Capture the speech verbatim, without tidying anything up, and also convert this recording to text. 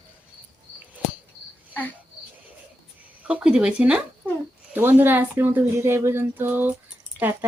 খুব খিদে পেয়েছে না? তো বন্ধুরা, আজকের মতো ভিডিওটা এই পর্যন্ত। টাটা।